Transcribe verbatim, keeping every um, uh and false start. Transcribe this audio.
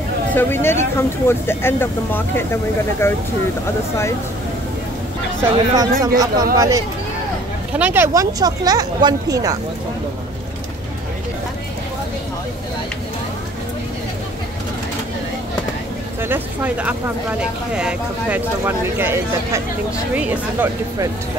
So we nearly come towards the end of the market, then we're going to go to the other side. So we found some apam balik. Can I get one chocolate, one peanut? So let's try the apam balik here compared to the one we get in the Petaling Street. It's a lot different.